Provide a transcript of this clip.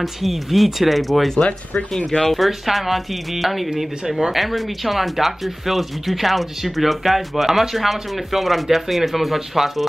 On TV today, boys. Let's freaking go. First time on TV. I don't even need this anymore. And we're gonna be chilling on Dr. Phil's YouTube channel, which is super dope, guys. But I'm not sure how much I'm gonna film, but I'm definitely gonna film as much as possible.